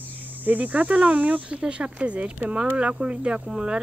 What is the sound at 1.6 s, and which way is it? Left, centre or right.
Speech, right.